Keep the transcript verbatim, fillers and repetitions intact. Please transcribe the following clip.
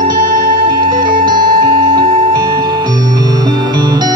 (no speech)